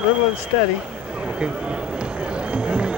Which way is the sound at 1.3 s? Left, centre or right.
Right.